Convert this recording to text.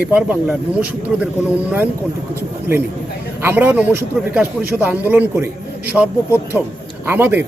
এপার বাংলার নমশূদ্রদের কোনো উন্নয়ন কোনো কিছু খোলেনি। আমরা নমশূদ্র বিকাশ পরিষদ আন্দোলন করে সর্বপ্রথম আমাদের।